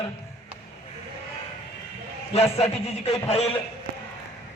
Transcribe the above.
यासाठीची जी काही फाईल.